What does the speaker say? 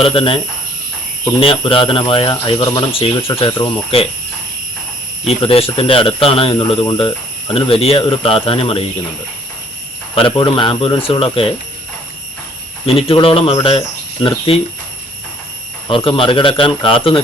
അതുപോലെ തന്നെ പുണ്യ പുരാതനമായ ഐവർമഠം ശ്രീകൃഷ്ണ ക്ഷേത്രവുമൊക്കെ ഈ പ്രദേശത്തിന്റെ അടുത്താണ് എന്നുള്ളത് കൊണ്ട് അതിന് വലിയ ഒരു പ്രാധാന്യം അറിയിക്കുന്നുണ്ട്. പലപ്പോഴും ആംബുലൻസുകളൊക്കെ മിനിറ്റുകളോളം അവിടെ നിർത്തി അവർക്ക് മറികടക്കാൻ കാത്തു.